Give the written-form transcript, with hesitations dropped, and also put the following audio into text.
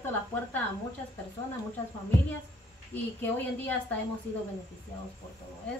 La puerta a muchas personas, muchas familias, y que hoy en día hasta hemos sido beneficiados por todo esto.